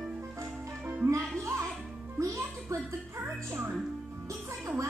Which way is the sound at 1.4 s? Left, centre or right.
Right.